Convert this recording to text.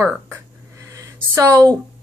Work. So